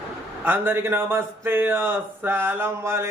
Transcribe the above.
అందరికి నమస్తే, అస్సలం.